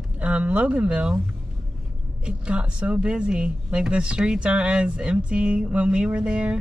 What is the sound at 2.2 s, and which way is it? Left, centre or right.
Speech, right.